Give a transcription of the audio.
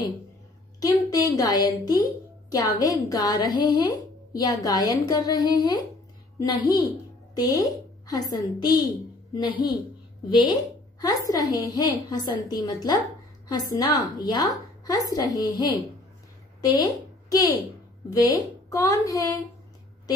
किम ते गायन्ति, क्या वे गा रहे हैं या गायन कर रहे हैं? नहीं, ते हसंती, नहीं वे हंस रहे हैं। हसंती मतलब हंसना या हंस रहे हैं। ते के, वे कौन है?